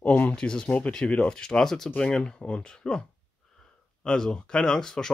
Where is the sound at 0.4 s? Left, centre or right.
Centre.